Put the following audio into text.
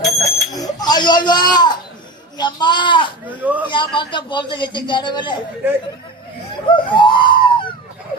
ஐயோ அம்மா, என் மந்த பொறுத்துக்கிச்சு கடவுளே.